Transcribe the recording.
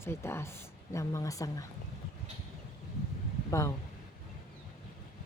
Sa itaas ng mga sanga. Bow.